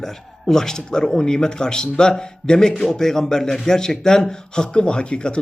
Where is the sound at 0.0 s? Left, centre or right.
Centre.